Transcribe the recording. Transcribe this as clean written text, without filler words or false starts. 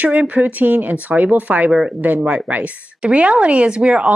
In protein and soluble fiber than white rice. The reality is we are all